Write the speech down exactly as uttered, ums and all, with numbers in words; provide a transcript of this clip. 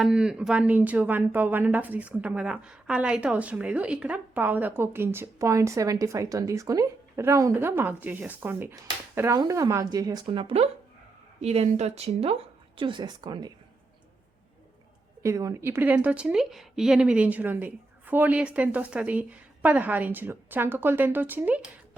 One one inch, one పావు, one and half తీసుకుంటాం కదా, అలా అయితే అవసరం లేదు. ఇక్కడ పావు తక్కువ ఒక inch, point seventy ఫైవ్తో తీసుకుని రౌండ్గా మార్క్ చేసేసుకోండి. రౌండ్గా మార్క్ చేసేసుకున్నప్పుడు ఇది ఎంత వచ్చిందో చూసేసుకోండి. ఇదిగోండి, ఇప్పుడు ఇది ఎంత వచ్చింది? ఎనిమిది ఇంచులు ఉంది. ఫోల్డ్ చేస్తే ఎంత వస్తుంది? పదహారు ఇంచులు. చంక కొలత ఎంత వచ్చింది?